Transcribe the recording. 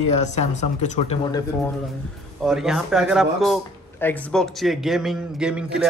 Samsung के छोटे मोटे फ़ोन। और यहाँ पे अगर आपको एक्सबॉक्स चाहिए गेमिंग के लिए।